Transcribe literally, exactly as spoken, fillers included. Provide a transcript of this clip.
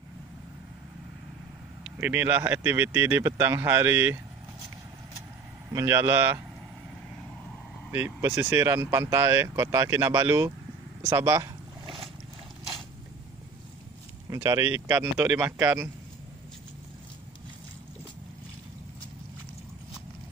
Inilah aktiviti di petang hari menjala di pesisiran pantai Kota Kinabalu, Sabah, mencari ikan untuk dimakan.